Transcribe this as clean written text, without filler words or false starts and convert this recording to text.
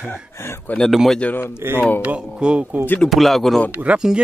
Ko neɗɗo moƴƴo noon. Eyi, bon, ko jiɗɗo pulaagu noon. Rap.